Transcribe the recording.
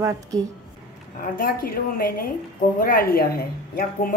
की। आधा किलो मैंने कोहरा लिया है या कुम्हड़ा।